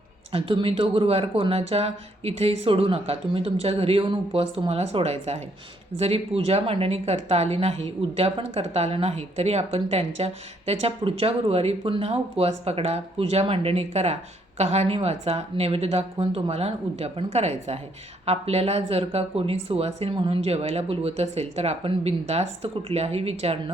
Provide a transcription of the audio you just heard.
तुम्ही तो गुरुवार कोणाच्या इथेही सोडू नका. तुम्ही तुमच्या घरी येऊन उपवास तुम्हाला सोडायचा आहे. जरी पूजा मांडणी करता आली नाही, उद्यापन करता आलं नाही, तरी आपण त्याच्या पुढच्या गुरुवारी पुन्हा उपवास पकडा, पूजा मांडणी करा, कहाणी वाचा, नैवेद्य दाखवून तुम्हाला उद्यापन करायचं आहे. आपल्याला जर का कोणी सुवासीन म्हणून जेवायला बोलवत असेल तर आपण बिनधास्त कुठल्याही विचार न